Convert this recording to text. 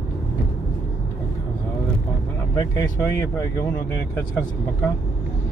Estoy cansado de para atrás. Ve que eso ahí es para que uno tiene que echarse para acá.